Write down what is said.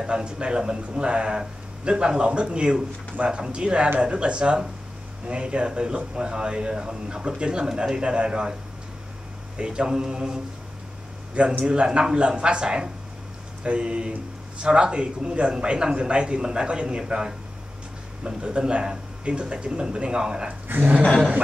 Tần trước đây là mình cũng là rất lăn lộn rất nhiều và thậm chí ra đời rất là sớm. Ngay từ lúc mà hồi học lớp 9 là mình đã đi ra đời rồi. Thì trong gần như là 5 lần phá sản, thì sau đó thì cũng gần 7 năm gần đây thì mình đã có doanh nghiệp rồi. Mình tự tin là kiến thức tài chính mình bữa nay ngon rồi đó.